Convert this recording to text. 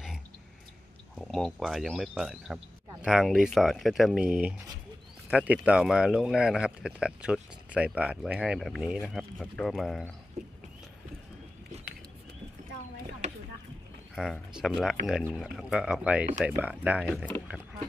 6 โมงกว่ายังไม่เปิดครับ ทางรีสอร์ทก็จะมี ถ้าติดต่อมาล่วงหน้านะครับ จะจัดชุดใส่บาตรไว้ให้แบบนี้นะครับ แล้วก็มา จองไว้สองชุดอะ ชำระเงินแล้วก็เอาไปใส่บาตรได้เลยครับ